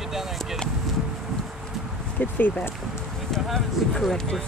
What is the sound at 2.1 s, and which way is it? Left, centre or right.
Speech, left.